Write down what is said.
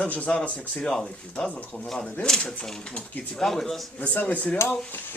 Вже зараз як серіал якийсь, да, з Верховної Ради дивиться, це от, ну, такий цікавий, веселий серіал.